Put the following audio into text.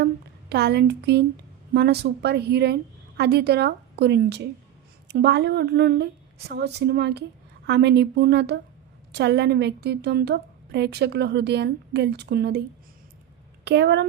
Talent queen, మన super heroine Aditi Rao గురించి. బాలీవుడ్ నుండి సౌత్ సినిమాకి ఆమె నిపుణత, చల్లని వ్యక్తిత్వంతో ప్రేక్షకుల హృదయాన్ని గెలుచుకున్నది. కేవలం.